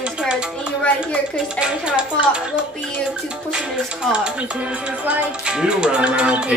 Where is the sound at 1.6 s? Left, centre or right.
Right.